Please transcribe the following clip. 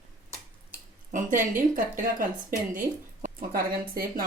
అంతే అండి, కరెక్ట్గా కలిసిపోయింది. ఒక అరగంట సేపు.